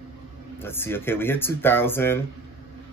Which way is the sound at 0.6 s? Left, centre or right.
Centre.